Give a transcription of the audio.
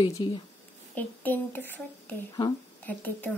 दीजिए। 18 to 40. हाँ। 32.